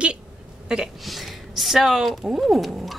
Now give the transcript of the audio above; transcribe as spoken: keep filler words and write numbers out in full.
Okay, so, ooh.